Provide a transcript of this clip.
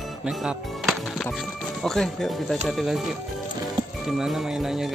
Make up. Mantap. Oke, yuk kita cari lagi yuk. Di mana mainannya?